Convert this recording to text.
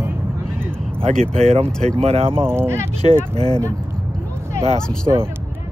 I get paid, I'm gonna take money out of my own check, man, and buy some stuff.